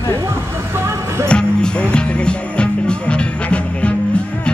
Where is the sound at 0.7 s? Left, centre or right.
Right.